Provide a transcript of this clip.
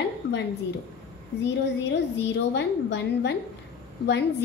1 0 0 0 0 1 1 1 1.